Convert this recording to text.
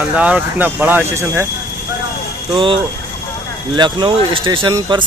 शानदार और कितना बड़ा स्टेशन है। तो लखनऊ स्टेशन पर।